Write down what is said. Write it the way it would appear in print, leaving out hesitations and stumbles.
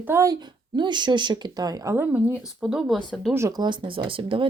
Китай, ну і що, що Китай, але мені сподобався, дуже класний засіб. Давайте.